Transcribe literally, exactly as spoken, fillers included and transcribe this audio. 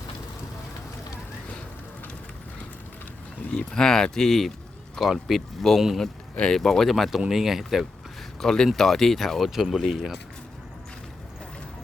ยี่ห้าที่ก่อนปิดวงเอ้ยบอกว่าจะมาตรงนี้ไง แต่ ก็เล่นต่อที่แถวชลบุรีครับ